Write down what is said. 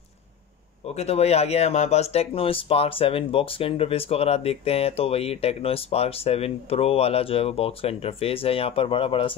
Okay, तो भाई आ गया है हमारे पास Tecno Spark 7 box का इंटरफेस को अगर आप देखते हैं तो वही Tecno Spark 7 Pro वाला जो है वो बॉक्स का इंटरफेस है। यहाँ पर बड़ा बड़ा सा।